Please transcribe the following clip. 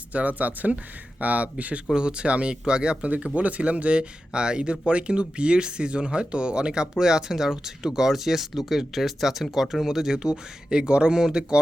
যারা চাচ্ছেন, বিশেষ করে হচ্ছে আমি একটু আগে আপনাদেরকে বলেছিলাম যে ঈদের পরে কিন্তু বিয়ের সিজন হয়, তো অনেক আপুরাই আছেন যারা হচ্ছে একটু গর্জিয়াস লুকের ড্রেস চাচ্ছেন কটনের মধ্যে, যেহেতু এই গরমের মধ্যে।